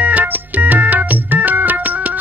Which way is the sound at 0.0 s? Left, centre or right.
Right.